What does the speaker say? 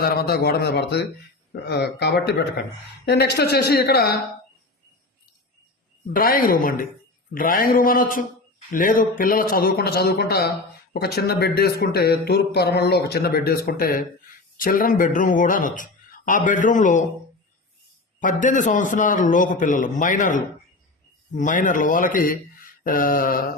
అంతా గోడ మీద పడుతుంది, కాబట్టి పెట్టకండి. నెక్స్ట్ వచ్చేసి ఇక్కడ డ్రాయింగ్ రూమ్ అండి. డ్రాయింగ్ రూమ్ అనొచ్చు, లేదు పిల్లలు చదువుకుంటా చదువుకుంటా ఒక చిన్న బెడ్ వేసుకుంటే, తూర్పు పరమల్లో ఒక చిన్న బెడ్ వేసుకుంటే చిల్డ్రన్ బెడ్రూమ్ కూడా అనొచ్చు. ఆ బెడ్రూమ్లో 18 సంవత్సరాల లోపు పిల్లలు, మైనర్లు వాళ్ళకి.